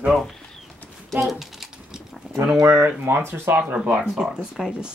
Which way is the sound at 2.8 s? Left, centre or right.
Right.